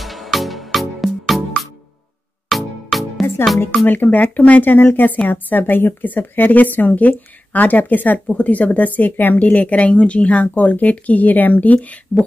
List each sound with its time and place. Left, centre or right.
0.0 s music: centre
2.5 s music: centre
3.8 s a woman's voice: left